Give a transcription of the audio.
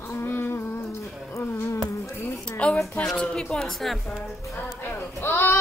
Oh, reply to people on Snap. Oh.